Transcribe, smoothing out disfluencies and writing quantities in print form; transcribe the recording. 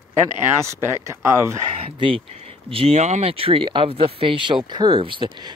An aspect of the geometry of the facial curves.